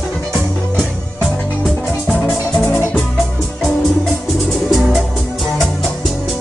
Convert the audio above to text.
(no speech)